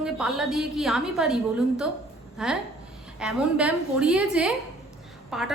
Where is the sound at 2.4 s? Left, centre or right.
Centre.